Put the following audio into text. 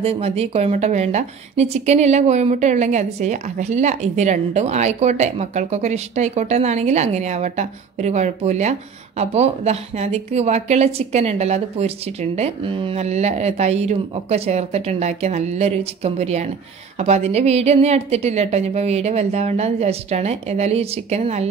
അത് മതി, കോഴിമുട്ട വേണ്ട. ഇനി ചിക്കനില്ല കോഴിമുട്ട ഉള്ളെങ്കിൽ അത് ചെയ്യാം. അതല്ല, ഇത് രണ്ടും ആയിക്കോട്ടെ, മക്കൾക്കൊക്കെ ഒരു ഇഷ്ടമായിക്കോട്ടെ എന്നാണെങ്കിൽ അങ്ങനെ ആവട്ടെ, ഒരു കുഴപ്പമില്ല. അപ്പോൾ ഇതാ ഞാൻ അതിക്ക് ബാക്കിയുള്ള ചിക്കൻ ഉണ്ടല്ലോ അത് പൊരിച്ചിട്ടുണ്ട്. നല്ല തൈരും ഒക്കെ ചേർത്തിട്ടുണ്ടാക്കിയ നല്ലൊരു ചിക്കൻ പൊരിയാണ്. അപ്പോൾ അതിന്റെ വീഡിയോ ഒന്നും എടുത്തിട്ടില്ല കേട്ടോ, ഇനിയിപ്പോൾ വീഡിയോ വലുതാവണ്ടെന്ന് വിചാരിച്ചിട്ടാണ്. ഏതായാലും ഈ ചിക്കൻ നല്ല